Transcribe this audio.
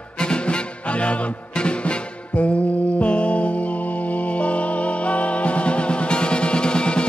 I love 'em.